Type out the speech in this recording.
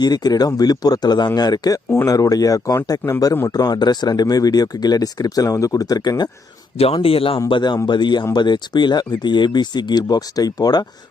இருக்கிற இடம் விழுப்புரத்தில் தாங்க இருக்குது. ஓனருடைய கான்டாக்ட் நம்பர் மற்றும் அட்ரஸ் ரெண்டுமே வீடியோக்கு கீழே டிஸ்கிரிப்ஷனில் வந்து கொடுத்துருக்கேங்க. ஜாண்டியெல்லாம் 50 50 50 ஹெச்பியில் with ABC gear box டைப்போட.